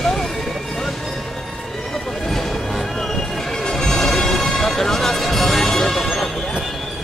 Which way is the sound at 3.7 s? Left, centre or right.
Centre.